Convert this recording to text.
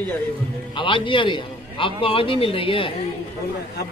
आवाज नहीं आ रही है आपको? आवाज नहीं मिल रही है?